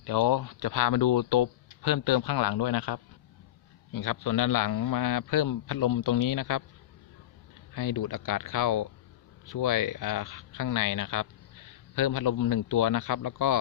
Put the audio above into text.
เดี๋ยวจะพามาดูตัวเพิ่มเติมข้างหลังด้วยนะครับ นี่ครับส่วนด้านหลังมาเพิ่มพัดลมตรงนี้นะครับ ให้ดูดอากาศเข้า ช่วย ข้างในนะครับ เพิ่มพัดลม1ตัวนะครับแล้วก็